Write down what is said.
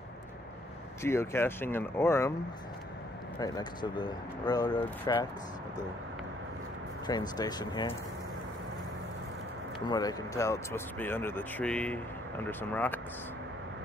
Geocaching in Orem, right next to the railroad tracks at the train station here. From what I can tell, it's supposed to be under the tree, under some rocks.